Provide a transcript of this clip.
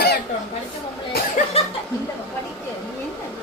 படிச்ச பொம்பளை. இந்த படிக்க நீ என்ன?